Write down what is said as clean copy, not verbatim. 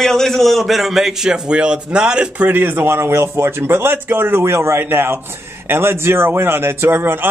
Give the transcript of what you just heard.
Wheel is a little bit of a makeshift wheel. It's not as pretty as the one on Wheel of Fortune, but let's go to the wheel right now and let's zero in on it so everyone